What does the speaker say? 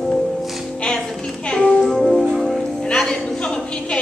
As a PK. And I didn't become a PK.